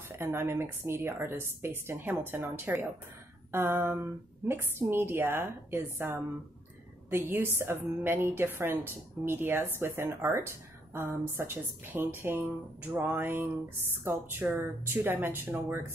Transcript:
And I'm a mixed media artist based in Hamilton, Ontario. Mixed media is the use of many different medias within art, such as painting, drawing, sculpture, two-dimensional work,